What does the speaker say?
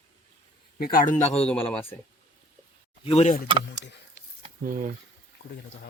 मी काढून दाखवतो तुम्हाला मासे. हे बरे आले ते मोठे. कुठे गेला तो? हा.